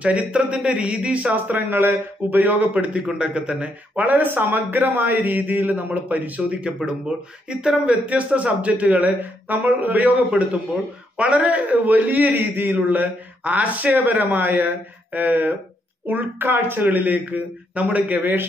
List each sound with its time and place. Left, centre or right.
0.0 s speech: right
1.3 s a man's voice: right
2.7 s speech: right
4.3 s a man's voice: right
6.6 s a man's voice: centre; by 18.5 s right